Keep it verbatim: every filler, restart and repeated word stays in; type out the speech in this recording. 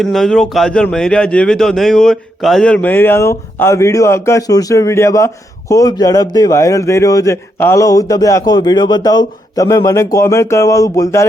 નજરો કાજલ મહેરિયા જેવી તો નહીં હોય. કાજલ મહેરિયાનો આ વિડીયો આખા સોશિયલ મીડિયામાં ખૂબ ઝડપથી વાયરલ થઈ રહ્યો છે. હાલો, હું તમને આખો વિડીયો બતાવું. તમે મને કોમેન્ટ કરવાનું ભૂલતા.